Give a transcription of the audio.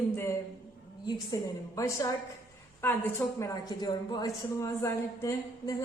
De yükselenim Başak. Ben de çok merak ediyorum bu açılımı özellikle. Neler